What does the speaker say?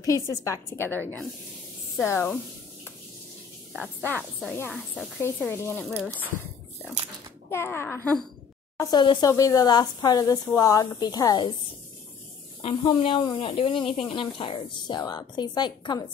Pieces back together again. So that's that. So yeah, so creativity and it moves. So yeah. Also, this will be the last part of this vlog because I'm home now and we're not doing anything and I'm tired. So please like, comment,